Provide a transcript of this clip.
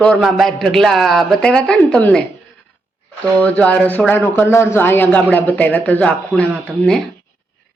સ્ટોરમાં બહાર ઢગલા બતાવ્યા હતા ને તમને, તો જો આ રસોડાનો કલર, જો અહીંયા ગાબડા બતાવ્યા હતા, જો આ ખૂણામાં તમને.